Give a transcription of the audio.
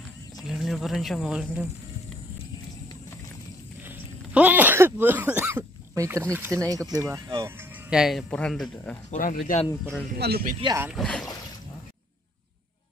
Kulimlim pa rin siya, makulimlim. May 360 na ikot, di ba? Oo. Yeah, 400. 400 yan. 400. Malupit yan.